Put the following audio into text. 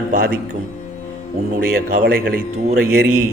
பாதிக்கும். உன்னுடைய கவலைகளை தூர எறி.